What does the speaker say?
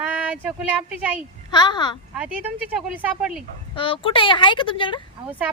हा, छकुली आपटीची आई. हा हा. ती तुमची छकुली सापडली. कुठे आहे का तुमच्याकडे? अहो.